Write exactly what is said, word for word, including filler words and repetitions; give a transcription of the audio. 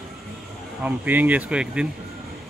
हम पियेंगे इसको एक दिन।